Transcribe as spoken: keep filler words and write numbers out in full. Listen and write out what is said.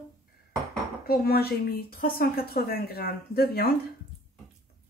Pour moi, j'ai mis trois cent quatre-vingts grammes de viande.